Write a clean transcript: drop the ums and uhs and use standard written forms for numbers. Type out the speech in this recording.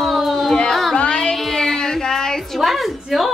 Yeah, right here, guys. Well done.